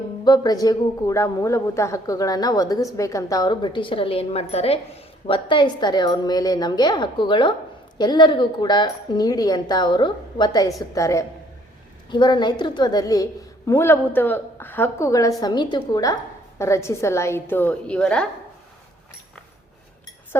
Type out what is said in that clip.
ಪ್ರಜೆಗೂ ಕೂಡ ಮೂಲಭೂತ ಹಕ್ಕುಗಳನ್ನು ಒದಗಿಸ್ಬೇಕಂತ ಅವರು ಬ್ರಿಟಿಷರಲ್ಲಿ ಏನು ಮಾಡ್ತಾರೆ? ಒತ್ತಾಯಿಸ್ತಾರೆ. ಅವ್ರ ಮೇಲೆ ನಮಗೆ ಹಕ್ಕುಗಳು ಎಲ್ಲರಿಗೂ ಕೂಡ ನೀಡಿ ಅಂತ ಅವರು ಒತ್ತಾಯಿಸುತ್ತಾರೆ. ಇವರ ನೇತೃತ್ವದಲ್ಲಿ ಮೂಲಭೂತ ಹಕ್ಕುಗಳ ಸಮಿತಿ ಕೂಡ ರಚಿಸಲಾಯಿತು. ಇವರ.